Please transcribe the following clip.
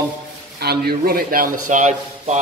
And you run it down the side.